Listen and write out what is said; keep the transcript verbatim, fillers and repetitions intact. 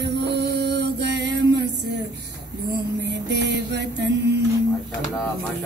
हो गए मज़लूम बेवतन। माशाअल्लाह।